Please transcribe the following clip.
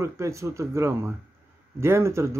0,45 грамма. Диаметр.